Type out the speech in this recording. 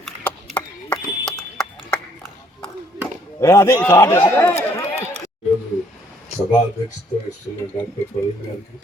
అది షార్ట్. ఈరోజు సభా అధ్యక్షత వహిస్తున్న డాక్టర్ ప్రవీణ్ గారికి.